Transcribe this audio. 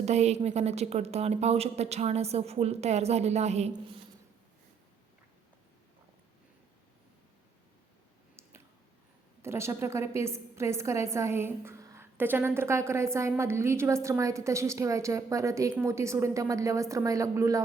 हे एकमेकांना चिकटतं आणि पाहू शकता छान असं फूल तयार झालेलं आहे. तर अशा प्रकारे प्रेस करायचं आहे. त्याच्यानंतर काय करायचं आहे, मधली जी वस्त्रमाळ आहे ती तशीच ठेवायची आहे. परत एक मोती सोडून त्या मधल्या वस्त्रमाळेला ग्लू लावायचा.